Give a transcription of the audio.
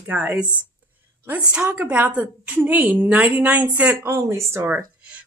Guys, let's talk about the name 99 Cent Only Store.